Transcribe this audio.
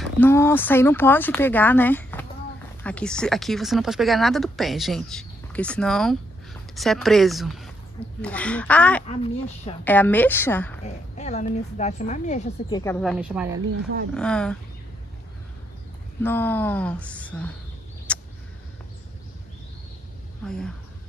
Nossa, aí não pode pegar, né? Aqui você não pode pegar nada do pé, gente. Porque senão você é preso. Aqui, ó, ah, ameixa. É ameixa? É, lá na minha cidade chama ameixa, essa aqui, aquelas ameixas amarelinhas, sabe? Ah. Nossa. Olha.